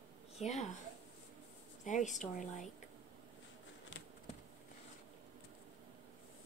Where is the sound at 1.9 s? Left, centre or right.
Left.